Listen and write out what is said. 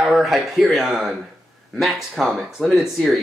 Hyperion, Max Comics, limited series.